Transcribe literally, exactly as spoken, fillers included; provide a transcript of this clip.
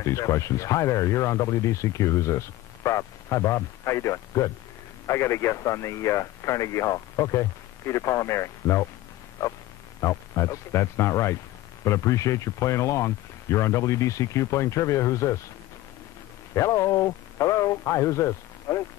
These questions. Hi there, you're on W D C Q. Who's this? Bob. Hi, Bob. How you doing? Good. I got a guess on the uh, Carnegie Hall. Okay. Peter Paul and Mary. No. Oh. No, that's, okay. That's not right. But I appreciate you playing along. You're on W D C Q playing trivia. Who's this? Hello. Hello. Hi, who's this?